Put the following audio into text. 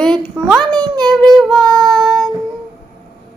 Good morning everyone.